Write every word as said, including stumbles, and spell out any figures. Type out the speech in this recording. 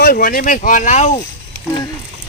ยหัวนี้ไม่ถอนเรา